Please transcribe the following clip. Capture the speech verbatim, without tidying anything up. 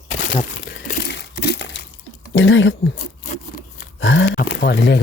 ครับ ยังได้ครับ ครับพอเรื่อยๆ